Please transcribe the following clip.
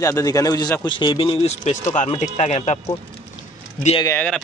ज़्यादा दिखाने जैसा कुछ है भी नहीं, स्पेस तो कार में ठीक ठाक यहाँ पे आपको दिया गया है। अगर आप।